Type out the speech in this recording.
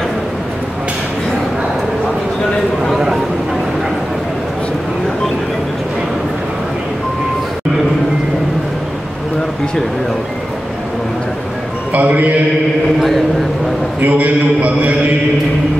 पीछे लेके जाओ। आदरणीय योगेंद्र उपाध्याय जी।